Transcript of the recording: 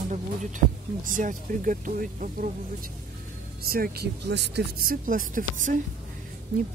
Надо будет взять, приготовить, попробовать. Всякие пластивцы, пластивцы. Не